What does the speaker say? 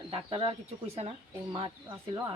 Doctor আর কিছু কইছে না, ওর মা আসিল।